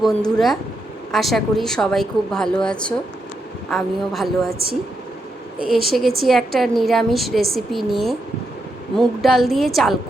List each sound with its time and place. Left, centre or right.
0.0 s speech: centre
4.4 s speech: right
5.7 s speech: centre